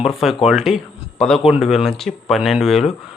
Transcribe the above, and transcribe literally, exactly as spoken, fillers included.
Number five quality పదకొండు వేల నుంచి పన్నెండు వేలు.